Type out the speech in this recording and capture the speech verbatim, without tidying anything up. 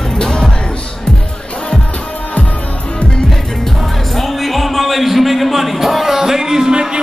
Only all my ladies, you making money. Ladies making.